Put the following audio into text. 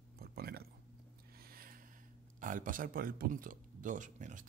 Por poner algo. Al pasar por el punto 2 menos